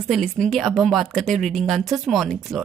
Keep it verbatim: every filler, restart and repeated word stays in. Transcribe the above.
Listening की। अब हम बात करते हैं reading answers morning slot.